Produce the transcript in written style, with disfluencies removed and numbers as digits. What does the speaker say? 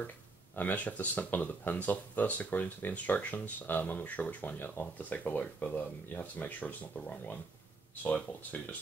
I actually have to snip one of the pins off of this according to the instructions. I'm not sure which one yet. I'll have to take a look, but you have to make sure it's not the wrong one. So I bought two just